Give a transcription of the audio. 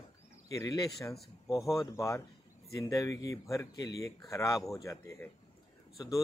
कि रिलेशंस बहुत बार ज़िंदगी भर के लिए ख़राब हो जाते हैं। सो।